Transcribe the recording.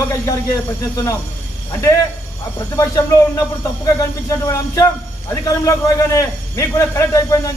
లోకేష్ గారికి ప్రశ్నిస్తున్నాం. అంటే ఆ ప్రతిపక్షంలో ఉన్నప్పుడు తప్పుగా కనిపించినటువంటి అంశం అధికారంలోకి రాగానే మీకు కూడా కరెక్ట్ అయిపోయిందని.